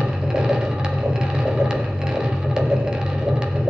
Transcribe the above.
(no speech)